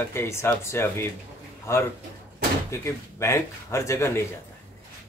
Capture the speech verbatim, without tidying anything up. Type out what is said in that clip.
के हिसाब से अभी हर, क्योंकि बैंक हर जगह नहीं जाता है।